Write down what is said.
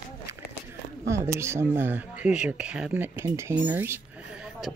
Oh, there's some Hoosier cabinet containers to